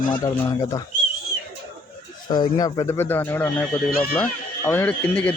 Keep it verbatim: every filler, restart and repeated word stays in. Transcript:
మాట్లాడుతున్నాను కదా. సో ఇంకా పెద్ద పెద్దవన్నీ కూడా ఉన్నాయి కొద్దిగా లోపల. అవన్నీ కూడా కిందికి.